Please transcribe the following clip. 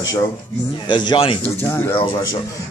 Show. That's Johnny. You do the Elzhi Show.